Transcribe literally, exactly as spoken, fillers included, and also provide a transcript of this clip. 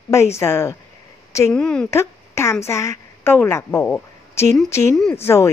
Bây giờ chính thức tham gia câu lạc bộ chín chín rồi.